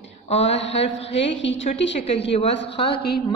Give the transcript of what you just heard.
और हर्फ खे की छोटी शक्ल की आवाज़ खा की।